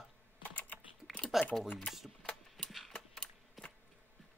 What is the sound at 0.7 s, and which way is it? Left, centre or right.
Typing, left.